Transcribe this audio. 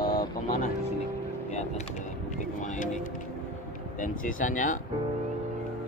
Pemanah di sini, di atas Bukit Pemanah ini, dan sisanya.